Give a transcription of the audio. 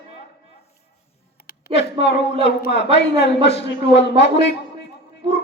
ইয়াসমাউ লাহুমা বাইনাল মাশরিক ওয়াল মাগরিব।